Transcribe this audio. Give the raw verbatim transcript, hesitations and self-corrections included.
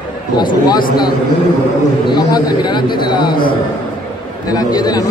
La subasta. Y vamos a terminar antes de las, de las diez de la noche.